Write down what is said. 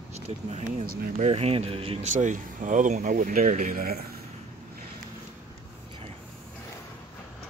Stick my hands in there barehanded, as you can see. The other one, I wouldn't dare do that. Okay.